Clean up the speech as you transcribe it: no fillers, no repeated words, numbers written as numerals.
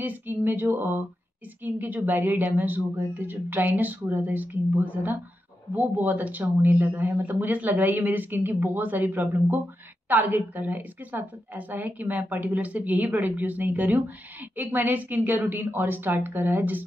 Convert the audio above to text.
Skin में जो skin के जो बैरियर डैमेज हो गए थे, जो ड्राइनेस हो रहा था स्किन बहुत ज़्यादा, वो बहुत अच्छा होने लगा है। मतलब मुझे ऐसा लग रहा है ये मेरी स्किन की बहुत सारी प्रॉब्लम को टारगेट कर रहा है। इसके साथ साथ ऐसा है कि मैं पर्टिकुलर सिर्फ यही प्रोडक्ट यूज़ नहीं कर रही हूँ, एक मैंने skin care routine और स्टार्ट करा है। जिस